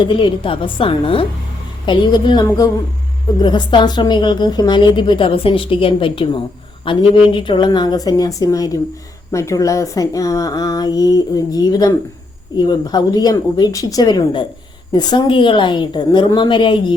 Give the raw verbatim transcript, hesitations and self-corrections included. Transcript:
ഒരു തപസ്സാണ്. കലിയുഗത്തിൽ നമുക്ക് ഗൃഹസ്ഥാശ്രമികൾക്ക് ഹിമാലയത്തിൽ പോയി തപസ്സനുഷ്ഠിക്കാൻ പറ്റുമോ? അതിനു വേണ്ടിയിട്ടുള്ള നാഗസന്യാസിമാരും മറ്റുള്ള ഈ ജീവിതം, ഈ ഭൗതികം ഉപേക്ഷിച്ചവരുണ്ട്. നിസ്സംഗികളായിട്ട് നിർമ്മമരായി.